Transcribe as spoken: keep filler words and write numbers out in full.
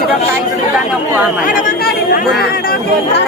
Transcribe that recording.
काही सुद्धा नको आम्हाला. हा.